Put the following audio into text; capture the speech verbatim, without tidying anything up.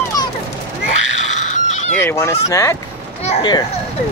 Here, you want a snack? Here.